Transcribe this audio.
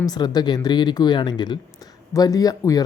ശ്രദ്ധ കേന്ദ്രീകരിക്കുകയാണെങ്കിൽ വലിയ.